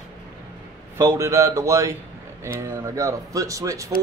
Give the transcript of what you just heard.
Fold it out of the way, and I got a foot switch for